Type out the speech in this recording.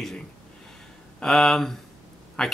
I